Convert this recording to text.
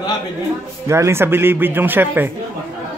Galing sa Bilibid yung chef eh.